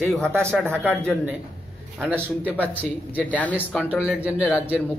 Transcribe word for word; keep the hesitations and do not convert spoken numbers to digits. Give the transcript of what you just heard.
এই হতাশা ঢাকার জন্যে আমরা শুনতে পাচ্ছি যে ড্যামেজ কন্ট্রোলের জন্য রাজ্যের।